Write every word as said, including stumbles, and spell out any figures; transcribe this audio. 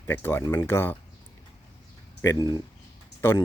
แต่ก่อนมันก็ เป็นต้น